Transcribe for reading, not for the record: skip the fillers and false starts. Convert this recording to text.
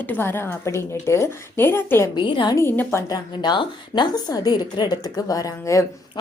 வரேன் அப்படின்னுட்டு நேரா கிளம்பி ராணி என்ன பண்றாங்கன்னா நாகசாது இருக்கிற இடத்துக்கு வராங்க.